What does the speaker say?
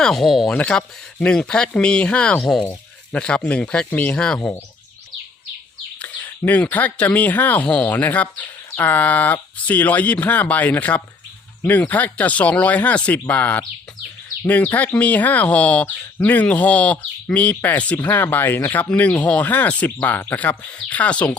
ห่อนะครับ1แพ็คมี 5 ห่อนะครับ1แพ็คมี 5 ห่อ1แพ็คจะมี 5 ห่อนะครับ425 ใบนะครับ1แพ็คจะ 250 บาท 1แพ็คมี 5 ห่อ1ห่อมี 85 ใบนะครับ1ห่อ50 บาทนะครับค่าส่ง